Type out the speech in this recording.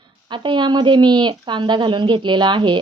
आता यामध्ये मी कांदा घालून घेतलेला आहे.